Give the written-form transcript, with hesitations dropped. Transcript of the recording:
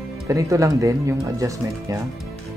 Ganito lang din yung adjustment niya.